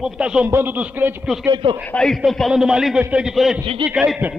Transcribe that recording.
O povo está zombando dos crentes, porque os crentes aí estão falando uma língua estranha diferente. Fica aí, Pedro.